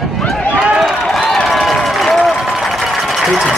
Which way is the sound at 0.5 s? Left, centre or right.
Centre.